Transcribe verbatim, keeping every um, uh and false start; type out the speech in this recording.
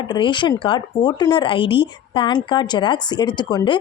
Ration card, ஓட்டுநர் ID, PAN card xerox எடுத்துக்கொண்டு.